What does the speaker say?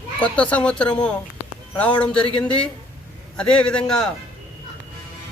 కొత్త సంవత్సరము రావడం జరిగింది. అదేవిధంగా.